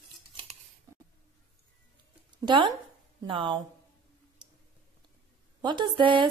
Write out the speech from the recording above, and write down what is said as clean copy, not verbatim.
Done? Now, what is this?